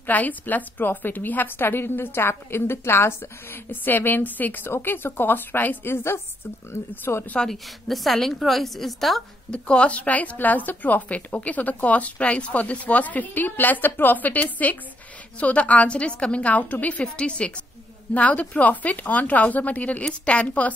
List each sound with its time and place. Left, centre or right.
0.0 s a woman's voice: left
3.8 s a woman's voice: left
7.4 s a woman's voice: centre
9.5 s speech: centre